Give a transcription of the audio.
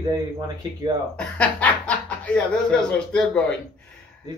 They want to kick you out. Yeah, those guys are still going. These